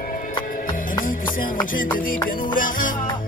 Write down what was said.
Ma noi che siamo gente di pianura.